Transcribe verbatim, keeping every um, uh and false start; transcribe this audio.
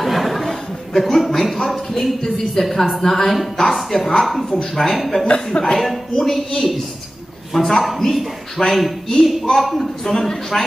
Der Kurt meint halt, klinkte sich Sepp Kastner ein, dass der Braten vom Schwein bei uns in Bayern ohne E ist. Man sagt nicht Schwein-E-Braten, sondern Schwein.